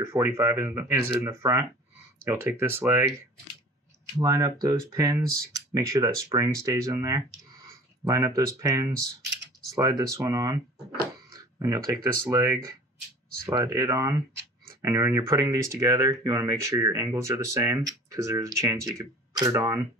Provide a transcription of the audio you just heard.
Your 45 is in the front. You'll take this leg, line up those pins, make sure that spring stays in there. Line up those pins, slide this one on, and you'll take this leg, slide it on. And when you're putting these together, you want to make sure your angles are the same, because there's a chance you could put it on.